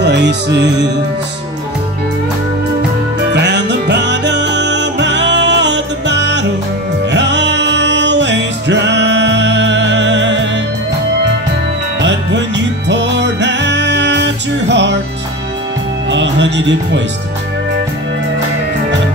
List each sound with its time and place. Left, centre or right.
0.0 s music: right
3.3 s music: right
12.0 s music: right
16.1 s speech: right